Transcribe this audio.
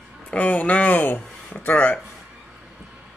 Oh no. That's alright.